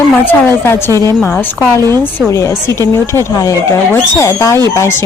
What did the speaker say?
Moisturizer gel ထဲမှာ squalane ဆိုတဲ့အဆီတစ်မျိုးထည့်ထားတဲ့အတွက်ဝက်ခြံအသားရည်ပိုင်ရှင်။